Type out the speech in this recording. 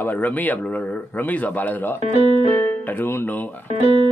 Remix ကဘယ်လိုလဲ။ Remix ဆိုတာဘာလဲဆိုတော့တဒူးနုံ။